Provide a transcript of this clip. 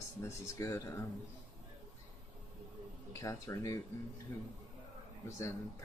This is good. Kathryn Newton, who was in